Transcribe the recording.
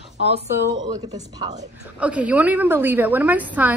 Also, look at this palette. Okay, you won't even believe it. One of my sons